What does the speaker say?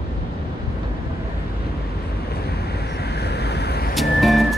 (no speech)